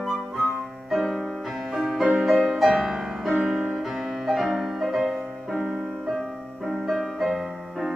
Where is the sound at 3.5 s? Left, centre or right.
Centre.